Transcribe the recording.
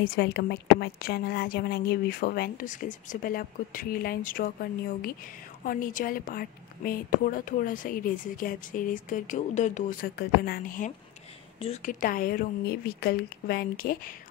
Welcome back to my channel. आज हम बनाएंगे V for van. तो उसके सबसे पहले आपको 3 लाइंस ड्रॉ करनी होगी और नीचे वाले पार्ट में थोड़ा थोड़ा सा इरेजर की हेल्प से इरेज करके उधर 2 सर्कल बनाने हैं जो उसके टायर होंगे व्हीकल वैन के।